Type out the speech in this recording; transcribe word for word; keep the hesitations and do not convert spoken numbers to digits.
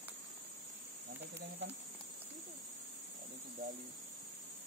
Mantap ceritanya, Pan. Ada itu Bali.